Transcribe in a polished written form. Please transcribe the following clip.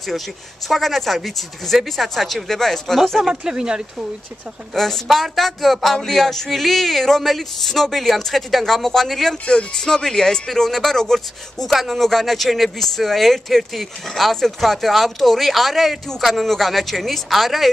სხვაგანაც არ ვიცით გზები, სად საჩივრდება ეს ყველაფერი. მოსამართლე ვინ არის თუ იცით სახელი? სპარტაკ პავლიაშვილი, რომელიც ცნობილია მცხეთიდან გამოყვანილია, ცნობილია ეს პიროვნება როგორც უკანონო განაჩენების ერთ-ერთი, ასე ვთქვათ, ავტორი, არაერთი უკანონო განაჩენის, არა.